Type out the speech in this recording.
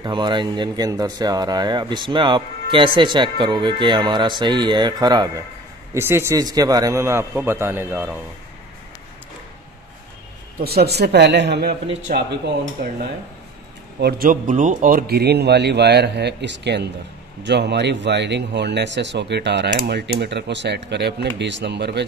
हमारा इंजन के अंदर से आ रहा है। अब इसमें आप कैसे चेक करोगे कि हमारा सही है ख़राब है, इसी चीज़ के बारे में मैं आपको बताने जा रहा हूँ। तो सबसे पहले हमें अपनी चाबी को ऑन करना है और जो ब्लू और ग्रीन वाली वायर है इसके अंदर जो हमारी वायरिंग हार्नेस से सॉकेट आ रहा है, मल्टीमीटर को सेट करें अपने 20 नंबर पे।